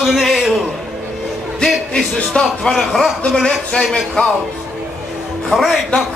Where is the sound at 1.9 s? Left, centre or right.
Left.